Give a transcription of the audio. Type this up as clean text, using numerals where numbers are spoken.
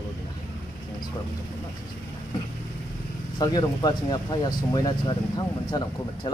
Salgio donggipa chingni Apa, ia somoina chinga dingtangmancha nang·ko mitela.